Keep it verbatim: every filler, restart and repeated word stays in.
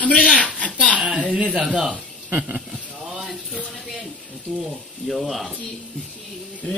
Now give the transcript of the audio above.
啊，没得啊，啊，你没找到？有很多那边。多有啊。去去。